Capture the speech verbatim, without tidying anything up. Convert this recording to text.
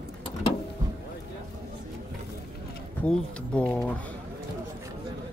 Pult bor.